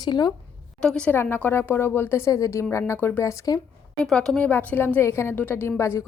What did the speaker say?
ছিল। এত কিছু রান্না করার পরও বলতেছে যে ডিম রান্না করবে আজকে। আমি প্রথমেই ভাবছিলাম যে এখানে দুটো ডিম ভাজি।